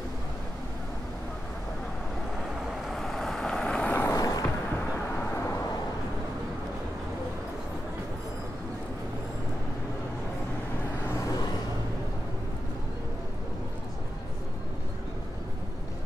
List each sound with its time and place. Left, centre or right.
2.7 s vehicle: centre
4.1 s a sound: left
5.1 s vehicle: left